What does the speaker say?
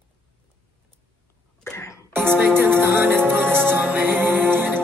Okay. Expecting thunder from the storm.